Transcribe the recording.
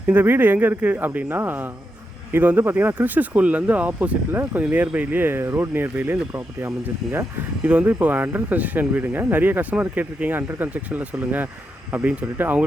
இந்த வீடு எங்கே இருக்குது அப்படின்னா, இது வந்து பார்த்திங்கன்னா கிறிஸ்டி ஸ்கூல்லேருந்து ஆப்போசிட்டில் கொஞ்சம் நியர்பைலேயே, ரோட் நியர்பைலேயே இந்த ப்ராப்பர்ட்டி அமைஞ்சிருக்குங்க. இது வந்து இப்போ அண்டர் கன்ஸ்ட்ரக்ஷன் வீடுங்க. நிறைய கஸ்டமர் கேட்டிருக்கீங்க அண்டர் கன்ஸ்ட்ரக்ஷனில் சொல்லுங்கள் அப்படின்னு சொல்லிட்டு. அவங்க.